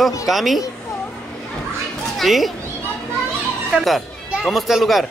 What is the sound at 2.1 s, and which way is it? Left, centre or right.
Speech, centre.